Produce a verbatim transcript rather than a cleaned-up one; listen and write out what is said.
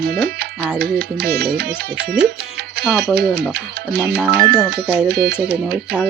ആര്യവേപ്പിന്റെ ഇലയും എസ്പെഷ്യലി. അപ്പോൾ ഇത് കണ്ടോ, നന്നായിട്ട് നമുക്ക് കയ്യിൽ തേച്ചാൽ തന്നെ ഒരു.